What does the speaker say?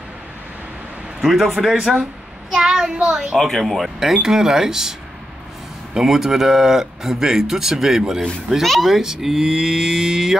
Doe je het ook voor deze? Ja, mooi. Oké, mooi. Enkele reis. Dan moeten we de W, toetsen W maar in. Weet je wat de W is? Ja.